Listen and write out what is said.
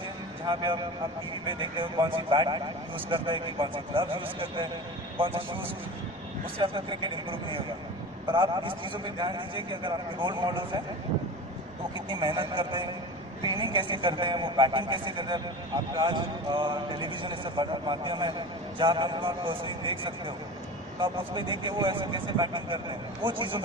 जहाँ पे आप टीवी पे देखते हो कौन सी बैट यूज़ करता है कि कौन से ग्लव्स यूज़ करते हैं, कौन से शूज़, उससे आपका क्रिकेट इंप्रूव नहीं होगा। पर आप इस चीज़ों पे ध्यान दीजिए कि अगर आपके रोल मॉडल्स हैं तो वो कितनी मेहनत करते हैं, ट्रेनिंग कैसे करते हैं, वो बैटिंग कैसे करते हैं। आपका आज टेलीविज़न ऐसा बड़ा माध्यम है जहाँ पे उनको आप पर्सनली देख सकते हो, तो आप उस पर देखिए वो ऐसे कैसे बैटिंग करते हैं, वो चीज़ों।